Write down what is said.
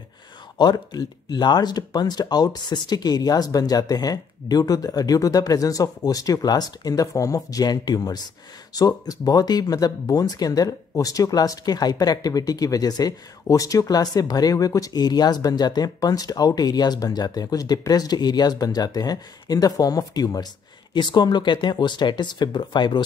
और large punched out cystic areas बन जाते हैं due to the presence of osteoclast in the form of giant tumours. So बहुत ही मतलब बोन्स के अंदर ओस्टियोक्लास्ट के हाइपर एक्टिविटी की वजह से ओस्टियोक्लास्ट से भरे हुए कुछ एरियाज बन जाते हैं, punched out areas बन जाते हैं, कुछ डिप्रेस्ड एरियाज बन जाते हैं in the form of tumours. इसको हम लोग कहते हैं ओस्टाइटिस।